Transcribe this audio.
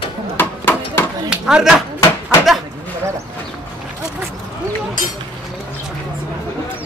Arda! Arda!